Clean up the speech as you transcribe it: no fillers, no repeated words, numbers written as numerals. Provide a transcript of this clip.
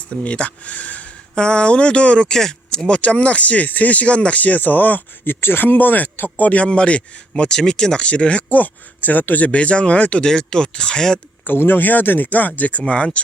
습니다. 아, 오늘도 이렇게 뭐 짬낚시 3시간 낚시해서 입질 한 번에 턱걸이 한 마리 뭐 재밌게 낚시를 했고, 제가 또 이제 매장을 또 내일 또 가야, 그러니까 운영해야 되니까 이제 그만.